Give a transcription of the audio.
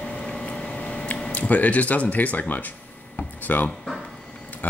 But it just doesn't taste like much. So.